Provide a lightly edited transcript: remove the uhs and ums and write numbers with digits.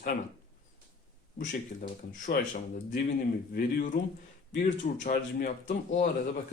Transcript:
Hemen. Bu şekilde bakın, şu aşamada divinimi veriyorum. Bir tur charge'ımı yaptım. O arada bakın.